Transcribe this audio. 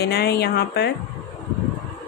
लेना है यहाँ पर।